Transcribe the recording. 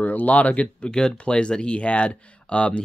A lot of good plays that he had.